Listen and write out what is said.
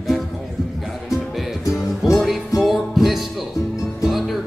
Back home, got into bed. 44 pistol under.